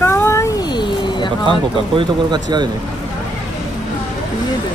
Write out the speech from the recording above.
かわいい。やっぱ韓国はこういうところが違うよね。見える。